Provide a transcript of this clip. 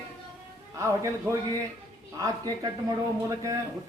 ಆ ಹೋಟೆಲ್ಗೆ ಹೋಗಿ ಆ ಕೇಕ್ ಕಟ್ ಮಾಡುವ ಮೂಲಕ.